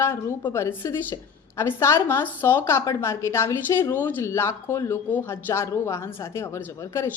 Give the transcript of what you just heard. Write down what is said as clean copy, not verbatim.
રૂપ પરિસ્થિતિ છે. આ વિસ્તારમાં 100 કાપડ માર્કેટ આવેલી છે. રોજ લાખો લોકો હજારો વાહન સાથે અવરજવર કરે છે.